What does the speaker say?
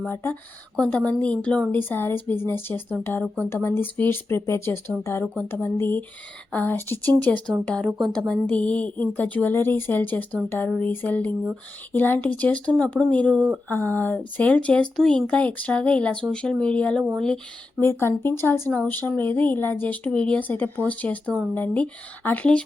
అనమాట. కొంతమంది ఇంట్లో ఉండి శారీస్ బిజినెస్ చేస్తుంటారు, కొంతమంది స్వీట్స్ ప్రిపేర్ చేస్తుంటారు, కొంతమంది స్టిచ్చింగ్ చేస్తుంటారు, కొంతమంది ఇంకా జ్యువెలరీ సేల్ చేస్తుంటారు, రీసెల్లింగ్ ఇలాంటివి చేస్తున్నప్పుడు మీరు సేల్ చేస్తూ ఇంకా ఎక్స్ట్రాగా ఇలా సోషల్ మీడియాలో ఓన్లీ మీరు కనిపించాల్సిన అవసరం లేదు. ఇలా జస్ట్ వీడియోస్ అయితే పోస్ట్ చేస్తూ ఉండండి. At least.